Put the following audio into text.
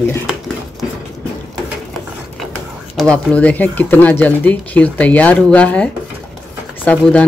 अब आप लोग देखें कितना जल्दी खीर तैयार हुआ है। साबूदाना।